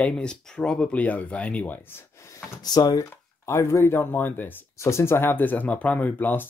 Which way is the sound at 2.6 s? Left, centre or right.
Left.